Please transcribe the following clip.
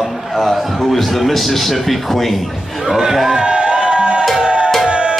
Who is the Mississippi Queen, okay?